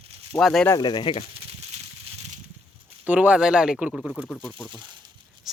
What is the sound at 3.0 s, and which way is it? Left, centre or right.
Speech, right.